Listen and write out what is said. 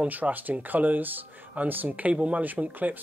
Contrasting colours and some cable management clips.